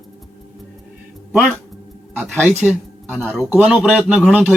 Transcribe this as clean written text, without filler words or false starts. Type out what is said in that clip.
પણ આ થાય છે, આના રોકવાનો પ્રયત્ન ઘણો થયો.